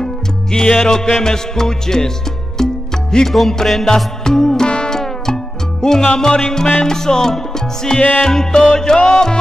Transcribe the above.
Quiero que me escuches y comprendas tú un amor inmenso siento yo.